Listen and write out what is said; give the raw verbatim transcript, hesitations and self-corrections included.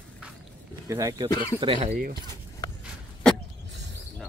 Que sabe que otros tres ahí. No.